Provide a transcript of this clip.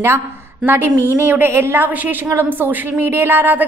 നടി മീനയുടെ എല്ലാ വിശേഷങ്ങളും സോഷ്യൽ മീഡിയയിൽ ആരാധകർ.